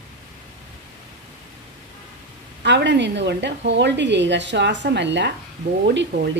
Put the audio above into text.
അവിടെ നിന്നുകൊണ്ട് ഹോൾഡ് ചെയ്യുക. ശ്വാസമല്ല, ബോഡി ഹോൾഡ്.